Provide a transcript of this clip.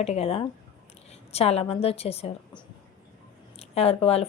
కదా, చాలామంది వచ్చేసారు. ఎవరికి వాళ్ళు.